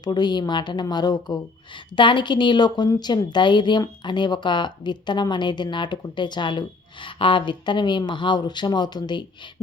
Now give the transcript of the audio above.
ఎప్పుడు ఈ మాటను మరొకకు. దానికి నీలో కొంచెం ధైర్యం అనే ఒక విత్తనం అనేది నాటుకుంటే చాలు. ఆ విత్తనమే మహావృక్షం అవుతుంది.